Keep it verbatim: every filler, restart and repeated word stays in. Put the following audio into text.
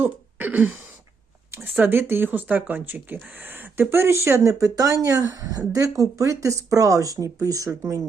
Садити їх у стаканчики. Тепер ще одне питання, де купити справжні, пишуть мені.